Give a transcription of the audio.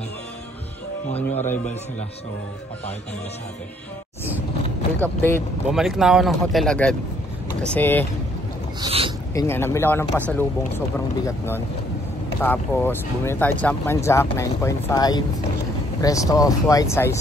Mga new arrivals nila. So, papakita nila sa atin. Quick update. Bumalik na ako ng hotel agad. Kasi, yun nga, namili ako ng pasalubong. Sobrang bigat nun. Tapos, bumili tayo Jumpman Jack 9.5. Presto Off-White size.